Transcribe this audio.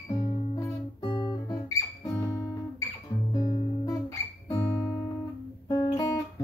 (no speech)